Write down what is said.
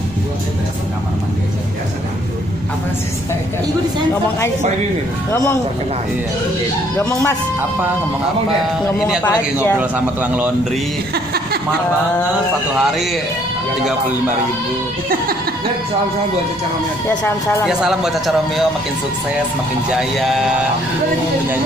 Kamar mandi aja biasa. Apa sih saya? Ngomong aja. Ngomong. Iya. Ngomong Mas. Apa ngomong apa? Ini aku Ngomong apa aja. lagi Ngobrol sama tukang laundry. Mahal banget, satu hari 35.000. Salam-salam buat Caca Romeo. Ya salam-salam. Ya salam buat Caca Romeo, makin sukses, makin jaya. Penyanyi.